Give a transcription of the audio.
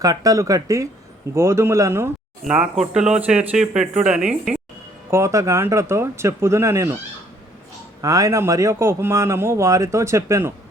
కట్టలు కట్టి గోధుమలను నా కొట్టులో చేర్చి పెట్టుడని కోతగాండ్రతో చెప్పుదుననెను. ఆయన మరియొక ఉపమానము వారితో చెప్పెను.